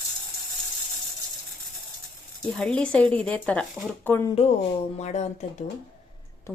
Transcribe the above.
ಈ ಹಳ್ಳಿ ಸೈಡ್ ಇದೇ ಥರ ಹುರ್ಕೊಂಡು ಮಾಡೋ ಅಂಥದ್ದು.